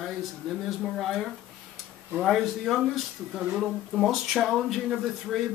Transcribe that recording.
And then there's Mariah. Mariah's the youngest, the most challenging of the three.